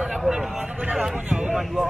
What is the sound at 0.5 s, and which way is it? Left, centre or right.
Speech, right.